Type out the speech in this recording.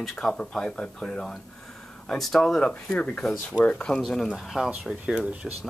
Inch copper pipe I put it on. I installed it up here because where it comes in the house right here, there's just